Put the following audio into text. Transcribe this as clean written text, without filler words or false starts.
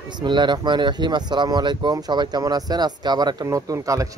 বিসমিল্লাহির রহমানির রহিম। আসসালামু আলাইকুম, সবাই কেমন আছেন? আজকে আবার একটা নতুন কালেকশন।